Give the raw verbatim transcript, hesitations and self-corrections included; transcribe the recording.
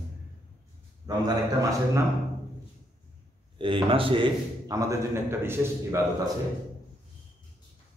রমজান একটা মাসের নাম। এই মাসে আমাদের জন্য একটা বিশেষ ইবাদত আছে।